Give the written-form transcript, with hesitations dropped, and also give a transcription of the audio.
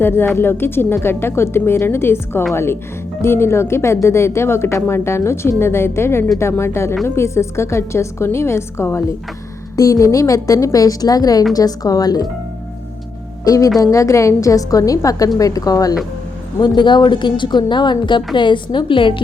జార్లోకి చిన్న కట్ట కొత్తిమీరను తీసుకోవాలి. దీనిలోకి పెద్దదైతే ఒక టమాటాను, చిన్నదైతే 2 టమాటాలను పీసెస్గా కట్ చేసుకొని వేసుకోవాలి. దీనిని మెత్తని పేస్ట్లా గ్రైండ్ చేసుకోవాలి. ఈ విధంగా గ్రైండ్ చేసుకొని పక్కన పెట్టుకోవాలి. ముందుగా ఉడికించుకున్న 1 కప్ రైస్ను ప్లేట్.